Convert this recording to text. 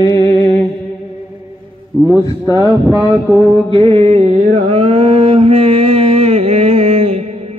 मुस्तफ़ा को घेरा है।